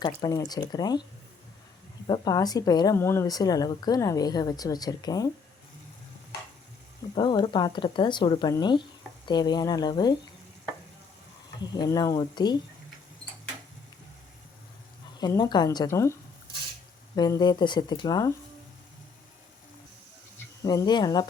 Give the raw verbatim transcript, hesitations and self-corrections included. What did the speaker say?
Cut பண்ணி வச்சுருக்கிறேன். இப்போ பாசி பயிரை மூணு விசில் அளவுக்கு நான் வேக வச்சு வச்சுருக்கேன். இப்போ ஒரு பாத்திரத்தை சூடு பண்ணி தேவையான அளவு எண்ணெய் ஊற்றி, எண்ணெய் காஞ்சதும் வெந்தயத்தை சேர்த்துக்கலாம். வெந்தயம் நல்லா.